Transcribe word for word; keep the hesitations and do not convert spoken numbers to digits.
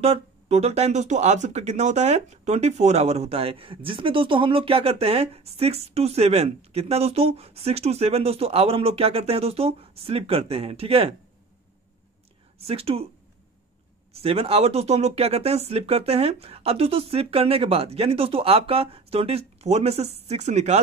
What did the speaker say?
Total time दोस्तों आप सबका कितना होता है, twenty four hour होता है, जिसमें दोस्तों हम लोग क्या करते हैं six to seven, कितना दोस्तों six to seven दोस्तों आवर हम लोग क्या करते हैं दोस्तों स्लीप करते हैं, ठीक है। Six to seven our दोस्तों हम लोग क्या करते हैं स्लीप करते हैं। अब दोस्तों स्लीप करने के बाद यानी दोस्तों आपका ट्वेंटी फोर में से सिक्स निकाल।